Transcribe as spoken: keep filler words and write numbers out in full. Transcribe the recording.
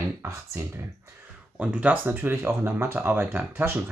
Ein Achtzehntel. Und du darfst natürlich auch in der Mathearbeit deinen Taschenrechner